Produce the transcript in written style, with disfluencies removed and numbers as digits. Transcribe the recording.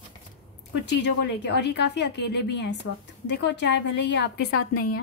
कुछ चीज़ों को लेके, और ये काफ़ी अकेले भी हैं इस वक्त। देखो, चाहे भले ये आपके साथ नहीं है।